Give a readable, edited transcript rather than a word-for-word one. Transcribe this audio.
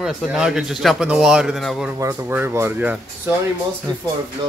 So now I could just jump in the water, then I wouldn't have to worry about it, yeah. Sorry, mostly for vlog.